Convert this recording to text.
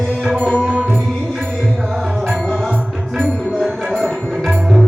ओढीला सुंदर.